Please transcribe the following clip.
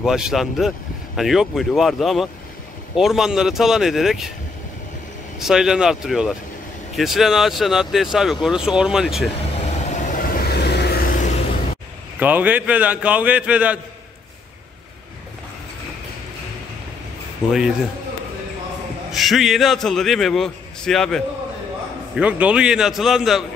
Başlandı. Hani yok muydu? Vardı ama ormanları talan ederek sayılarını arttırıyorlar. Kesilen ağaçların haddi hesabı yok. Orası orman içi. Kavga etmeden, kavga etmeden. Buna yedi. Şu yeni atıldı değil mi bu? Siyah bey. Yok, dolu yeni atılan da.